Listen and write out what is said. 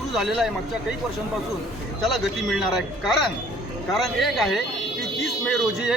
झालेला आहे मागच्या काही वर्षांपासून, त्याला गती मिळणार आहे. कारण एक आहे की 30 मे रोजी.